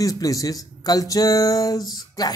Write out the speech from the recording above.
These places, cultures clash.